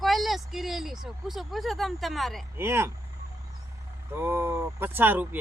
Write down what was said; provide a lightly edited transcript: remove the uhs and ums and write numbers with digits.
College કરેલી છો, પૂછો પૂછો તમે તમારે. એમ તો 50 રૂપિયા.